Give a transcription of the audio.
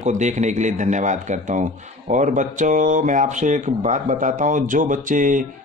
को देखने के लिए धन्यवाद करता हूँ। और बच्चों, मैं आपसे एक बात बताता हूँ, जो बच्चे।